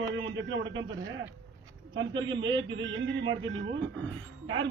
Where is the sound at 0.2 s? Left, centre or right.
Right.